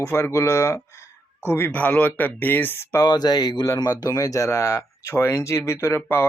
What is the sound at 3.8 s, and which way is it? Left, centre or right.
Speech, left.